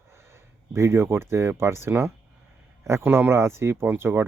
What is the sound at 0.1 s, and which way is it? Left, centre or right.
Speech, right.